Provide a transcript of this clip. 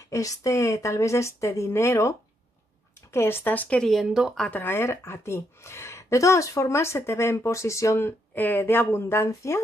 Tal vez este dinero que estás queriendo atraer a ti. De todas formas, se te ve en posición de abundancia.